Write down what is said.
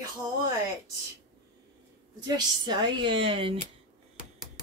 Hot. Just saying.